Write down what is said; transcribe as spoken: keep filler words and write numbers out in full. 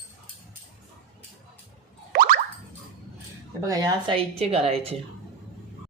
हे बघा, ह्या साईजचे करायचे.